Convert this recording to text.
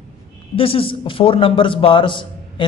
This is four numbers bars.